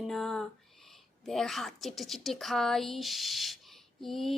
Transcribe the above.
না। দেখ হাত চেটে চেটে খাইস।